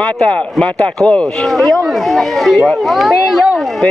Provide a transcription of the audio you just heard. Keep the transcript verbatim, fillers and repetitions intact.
Mata, mata close. Piyong. What? Piyong.